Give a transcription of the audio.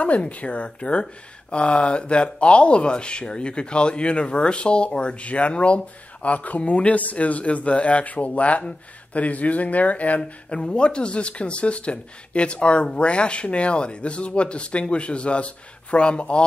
Common character that all of us share. You could call it universal or general. Communis is the actual Latin that he's using there. And what does this consist in? It's our rationality. This is what distinguishes us from all.